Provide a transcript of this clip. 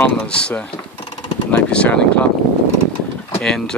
Is the Napier Sailing Club, and